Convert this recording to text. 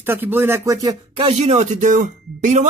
Kentucky Blueneck with you. Guys, you know what to do. Beat 'em up.